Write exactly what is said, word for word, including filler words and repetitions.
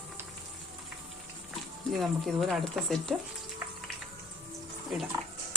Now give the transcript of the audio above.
ഇനി നമുക്കിതുപോലെ അടുത്ത സെറ്റ് ഇടാം.